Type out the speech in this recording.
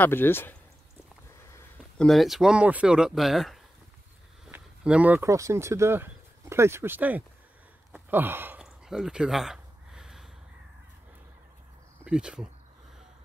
Cabbages, and then it's one more field up there, and then we're across into the place we're staying. Oh, look at that. Beautiful.